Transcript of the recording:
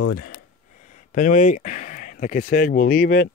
But anyway, like I said, we'll leave it.